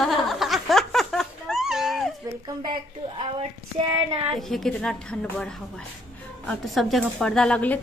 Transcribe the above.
Hello friends, welcome back to our channel. देखिए कितना ठंड बढ़ा हुआ है। अब तो सब जगह पर्दा लगले।